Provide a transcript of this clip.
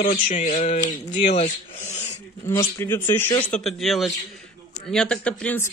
Короче, делать. Может, придется еще что-то делать. Я так-то, в принципе,